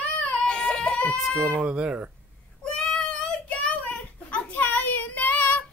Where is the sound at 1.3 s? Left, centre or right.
Centre.